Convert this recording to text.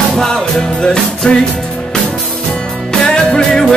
Out of the street. Everywhere.